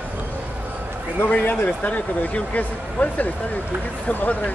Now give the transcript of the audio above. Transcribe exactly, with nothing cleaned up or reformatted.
Que no veían el estadio, que me dijeron, ¿qué es? ¿Cuál es el estadio? Que dije, esa madre.